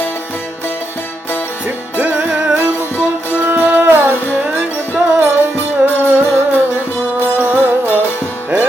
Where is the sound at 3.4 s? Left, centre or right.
Right.